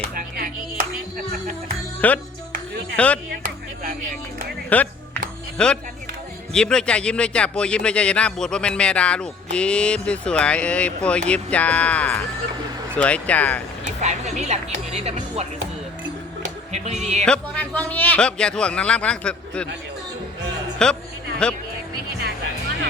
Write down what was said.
ฮึด ฮึด ฮึด ฮึด ยิ้มด้วยจ้ายิ้มด้วยจ้าโปรยิ้มด้วยจ้าอย่าหน้าบูดว่าแม่นแม่ดาลูก ยิ้มสวยๆเอ้ยโปรยิ้มจ้า สวยจ้า อีสายมันก็มีหลักกินอยู่นี่แต่มันอ้วนซื่อๆเห็นมันดี ฮึบ พวกนั้นพวกนี้ ฮึบอย่าถ่วงนางล่ำกำลังตื่น ฮึบฮึบ